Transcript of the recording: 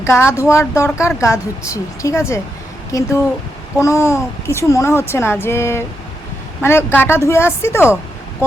গা ধোয়ার দরকার, গা ধুচ্ছি, ঠিক আছে, কিন্তু কোনো কিছু মনে হচ্ছে না যে মানে গাটা ধুয়ে আসছি তো।